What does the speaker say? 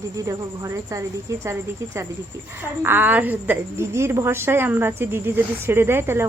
দিদি দেখো ঘরে চারিদিকে চারিদিকে চারিদিকে, আর দিদির ভরসায় আমরা আছি। দিদি যদি ছেড়ে দেয় তাহলে।